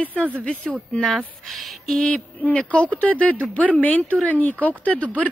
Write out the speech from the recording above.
Наистина зависи от нас. И колкото е да е добър ментора ни, колкото е добър